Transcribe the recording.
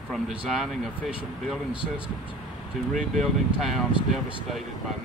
From designing efficient building systems to rebuilding towns devastated by